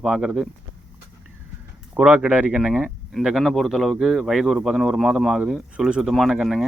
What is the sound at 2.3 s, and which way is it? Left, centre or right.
Speech, right.